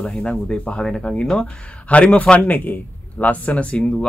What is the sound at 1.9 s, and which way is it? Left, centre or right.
Speech, left.